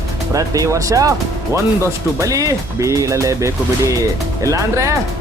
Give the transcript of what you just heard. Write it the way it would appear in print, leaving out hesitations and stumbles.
ಪ್ರತಿ ವರ್ಷ ಒಂದಷ್ಟು ಬಲಿ ಬೀಳಲೇಬೇಕು ಬಿಡಿ, ಇಲ್ಲಾಂದ್ರೆ.